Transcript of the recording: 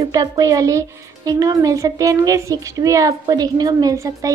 आपको ये वाली देखने को मिल सकती है। इनके 6 भी आपको देखने को मिल सकता है।